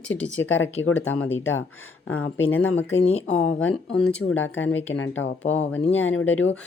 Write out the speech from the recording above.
ചുറ്റിച്ച് കറക്കി കൊടുത്താൽ മതി കേട്ടോ. പിന്നെ നമുക്കിനി ഓവൻ ഒന്ന് ചൂടാക്കാൻ വെക്കണം കേട്ടോ. അപ്പോൾ ഓവന് ഞാനിവിടെ ഒരു